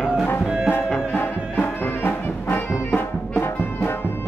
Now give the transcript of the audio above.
(no speech)